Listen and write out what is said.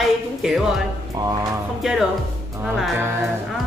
Cũng chịu rồi. Không chơi được. Nên là.